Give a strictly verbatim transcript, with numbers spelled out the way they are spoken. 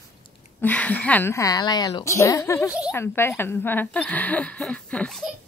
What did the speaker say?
หันหาอะไรอะลูก หันไปหันมา